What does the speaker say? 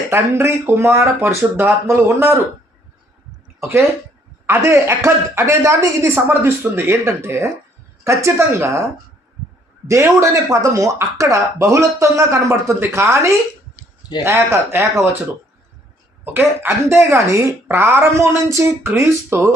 తండ్రి, కుమార, పరిశుద్ధాత్మలు ఉన్నారు. ఓకే, అదే ఎఖద్ అనే దాన్ని ఇది సమర్థిస్తుంది. ఏంటంటే ఖచ్చితంగా దేవుడు అనే పదము అక్కడ బహుళత్వంగా కనబడుతుంది, కానీ ఏకవచనం. ఓకే, అంతేగాని ప్రారంభం నుంచి క్రీస్తు